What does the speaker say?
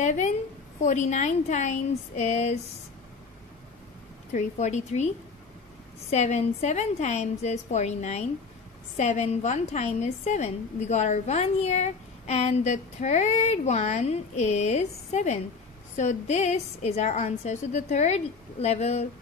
7 49 times is 343. 7 7 times is 49. 7 1 time is 7. We got our 1 here, and the third one is 7. So this is our answer. So the third level